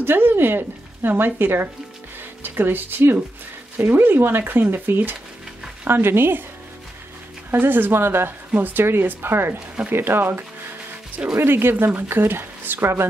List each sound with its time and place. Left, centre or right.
0.0 s speech: right
7.5 s speech: right
8.5 s speech: right